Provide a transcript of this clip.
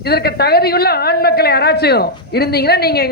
இதற்கு தகுதியுள்ள ஆண் மக்களை யாராச்சும் இருந்தீங்கன்னா நீங்க.